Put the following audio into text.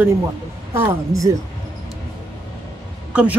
Pardonnez-moi. Ah, misère. Comme je